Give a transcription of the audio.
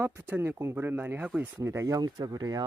부처님 공부를 많이 하고 있습니다. 영적으로요.